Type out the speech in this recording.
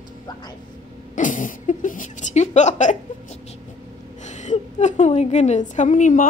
5. 55. Oh my goodness. How many